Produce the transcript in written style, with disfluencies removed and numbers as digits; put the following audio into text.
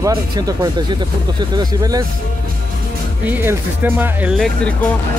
Bar, 147.7 decibeles. Y el sistema eléctrico.